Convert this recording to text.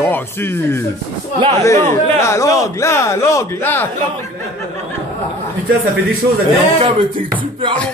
Oh, si. La langue, la langue, la langue, la langue. Putain, ça fait des choses à dire. Putain, mais t'es super long.